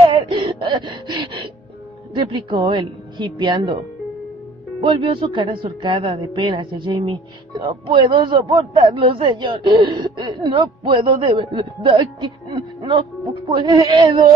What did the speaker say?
Replicó él, hipeando. Volvió su cara surcada de pena hacia Jamie. No puedo soportarlo, señor. No puedo, de verdad que no puedo.